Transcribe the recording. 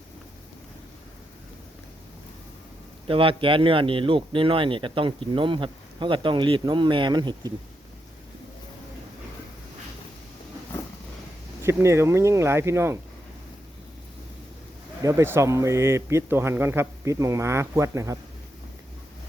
แต่ว่าแกะเนื้อนี่ลูกน้อยๆนี่ก็ต้องกินนมครับเขาก็ต้องรีดนมแม่มันให้กิน คลิปนี้ก็ไม่ยิ่งหลายพี่น้อง เดี๋ยวไปซ่อมไอ้ปิดตัวหันก่อนครับ ปิดหมองหมาขวดนะครับ